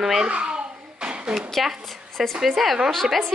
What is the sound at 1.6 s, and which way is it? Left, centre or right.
A woman's voice, centre.